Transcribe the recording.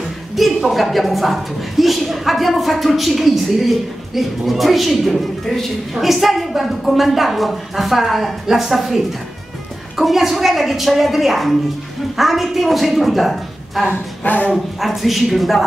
Di un po' che abbiamo fatto. Dici, abbiamo fatto il ciclismo, il triciclo. E sai io quando comandavo a fare la staffetta? Con mia sorella che aveva 3 anni, la mettevo seduta al triciclo davanti.